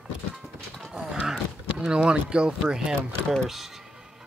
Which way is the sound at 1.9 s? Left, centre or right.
Right.